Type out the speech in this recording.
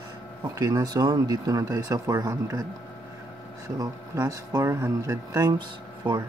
Okay na, so dito na tayo sa 400. So, plus 400 times 4.